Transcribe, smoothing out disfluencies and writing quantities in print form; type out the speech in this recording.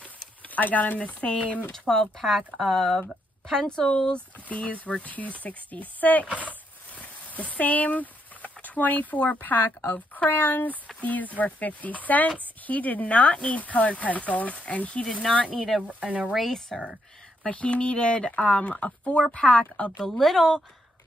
I got him the same 12 pack of pencils. These were $2.66. The same 24 pack of crayons. These were 50 cents. He did not need colored pencils and he did not need an eraser, but he needed a 4 pack of the little